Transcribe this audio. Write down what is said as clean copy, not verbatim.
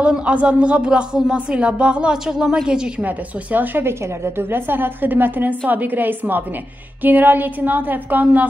Azadlığa buraxılması ilə bağlı açıqlama gecikmədi. Sosial şəbəkələrdə Dövlət Sərhəd Xidmətinin sabiq rəis müavini general-leytenant Əfqan.